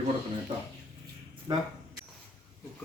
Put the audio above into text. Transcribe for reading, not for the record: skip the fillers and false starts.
കൊടുക്കണം കേട്ടോ.